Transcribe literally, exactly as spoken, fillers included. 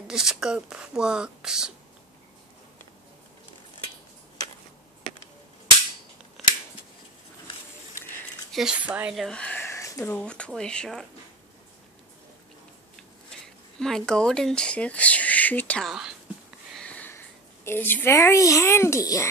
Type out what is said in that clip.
The scope works. Just find a little toy shop. My golden six shooter is very handy.